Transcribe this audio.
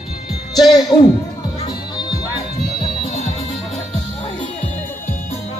CU.